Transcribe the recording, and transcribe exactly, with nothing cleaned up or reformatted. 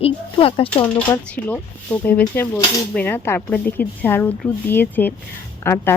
একটু আকাশটা অন্ধকার ছিল, তো ভেবেছিলাম রোদ উঠবে না, তারপরে দেখি যা রোদ্রু দিয়েছে আর তার।